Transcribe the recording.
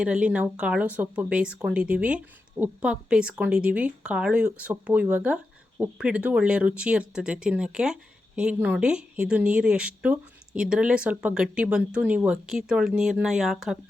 ನೀರಲ್ಲಿ ನಾವು ಕಾಳು ಸೊಪ್ಪು ಬೇಯಿಸ್ಕೊಂಡಿದ್ದೀವಿ, ಉಪ್ಪು ಹಾಕಿ ಬೇಯಿಸ್ಕೊಂಡಿದ್ದೀವಿ. ಕಾಳು ಸೊಪ್ಪು ಇವಾಗ ಉಪ್ಪು ಹಿಡಿದು ಒಳ್ಳೆ ರುಚಿ ಇರ್ತದೆ ತಿನ್ನೋಕ್ಕೆ. ಈಗ ನೋಡಿ, ಇದು ನೀರು ಎಷ್ಟು ಇದರಲ್ಲೇ ಸ್ವಲ್ಪ ಗಟ್ಟಿ ಬಂತು. ನೀವು ಅಕ್ಕಿ ತೊಳೆದ ನೀರನ್ನ ಯಾಕೆ ಹಾಕಿ.